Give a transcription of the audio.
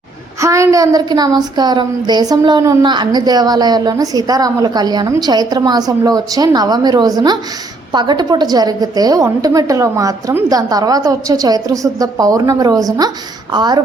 Hi అండి, అందరికీ నమస్కారం. దేశంలోనున్న అన్ని దేవాలయాల్లోనూ సీతారాముల కళ్యాణం చైత్రమాసంలో వచ్చే నవమి రోజున పగటిపూట జరిగితే, ఒంటిమిట్టలో మాత్రం దాని తర్వాత వచ్చే చైత్రశుద్ధ పౌర్ణమి రోజున 6